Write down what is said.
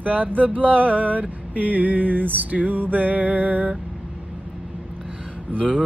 That the blood is still there. Look.